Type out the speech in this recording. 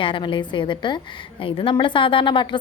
Caramelise ചെയ്തിട്ട് ഇത് നമ്മൾ സാധാരണ ബട്ടർ.